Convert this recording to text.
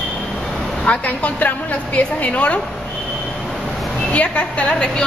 Acá encontramos las piezas en oro y acá está la región.